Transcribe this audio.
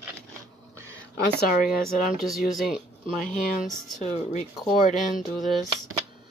I'm sorry guys that I'm just using my hands to record and do this.